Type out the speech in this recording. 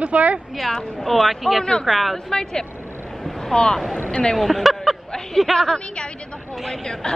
Before? Yeah. Oh, I can get through crowds. This is my tip. Cough, and they will move out of your way. Yeah. Me and Gabby did the whole way through.